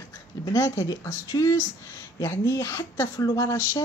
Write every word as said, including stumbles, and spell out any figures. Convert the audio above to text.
البنات هذه astuce يعني حتى في الورشات.